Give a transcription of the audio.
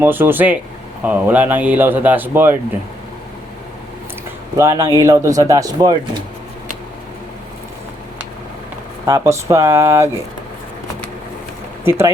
Mo susi. Oh, wala nang ilaw sa dashboard. Wala nang ilaw dun sa dashboard. Tapos pag titry.